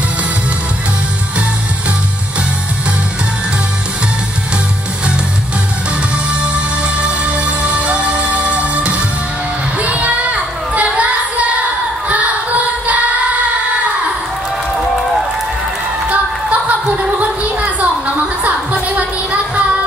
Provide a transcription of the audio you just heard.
We are The Lost Girls ขอบคุณค่ะ ก็ต้องขอบคุณทุกคนที่มาส่งน้องๆทั้งสามคนในวันนี้นะคะ